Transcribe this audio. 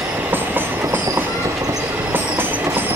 (no speech)